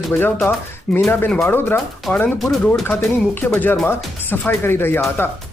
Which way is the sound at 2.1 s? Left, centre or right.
Centre.